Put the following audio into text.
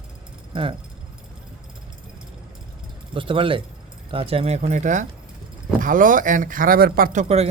হ্যাঁ, বুঝতে পারলে? তো আচ্ছা, আমি এখন এটা ভালো অ্যান্ড খারাপের পার্থক্যটা।